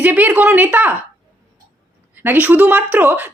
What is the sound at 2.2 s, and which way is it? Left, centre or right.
A woman's voice, right.